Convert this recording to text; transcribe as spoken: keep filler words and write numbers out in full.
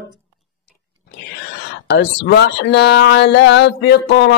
أصبحنا على فطرة.